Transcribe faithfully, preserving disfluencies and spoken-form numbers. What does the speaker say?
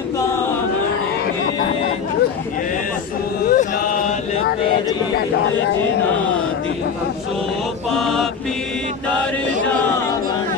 पावणगे। यीशु लाल प्रीत जिन्हां दी सो पापी तर जावणगे।